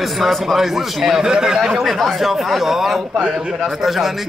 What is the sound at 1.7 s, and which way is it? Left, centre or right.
A man's voice, centre.